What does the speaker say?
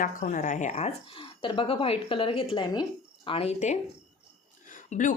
दाखवणार आहे आज. तर बघा, व्हाईट कलर घेतला आहे मी आणि इथे ब्लू.